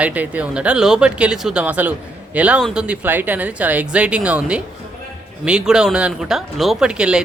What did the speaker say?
Flight అయితే ఉందట. లోపలికి వెళ్ళి చూద్దాం అసలు ఎలా ఉంటుంది ఫ్లైట్ అనేది. చాలా ఎగ్జైటింగ్గా ఉంది, మీకు కూడా ఉన్నది అనుకుంటా. లోపలికి వెళ్ళి.